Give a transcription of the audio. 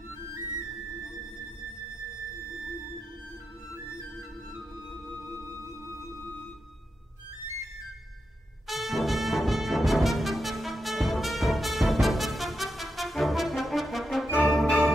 (no speech)